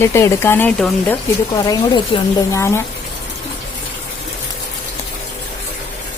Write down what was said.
എടുക്കാനായിട്ടുണ്ട്. ഇത് കുറേയും കൂടെ ഒക്കെ ഉണ്ട്. ഞാൻ.